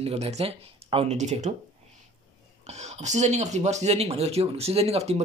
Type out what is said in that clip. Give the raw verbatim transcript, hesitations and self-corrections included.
गर्दाखेरि चाहिँ आउने डिफेक्ट हो। अब seasoning of timber, seasoning भनेको के हो भनेको seasoning of timber.